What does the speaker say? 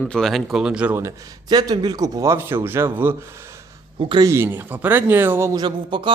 Легенько лонжерони. Цей автомобіль купувався вже в Україні. Попередньо я його вам вже був показував.